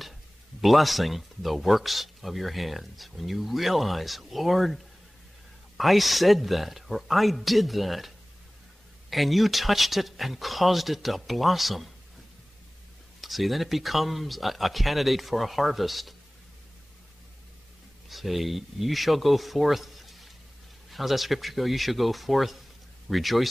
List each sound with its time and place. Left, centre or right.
0.6 s speech: centre
9.1 s speech: centre
13.2 s speech: centre
18.0 s speech: centre